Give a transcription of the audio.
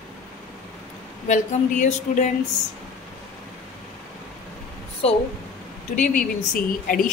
Welcome dear students. So today we will see addition.